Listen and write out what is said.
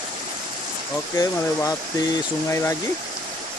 Oke, melewati sungai lagi.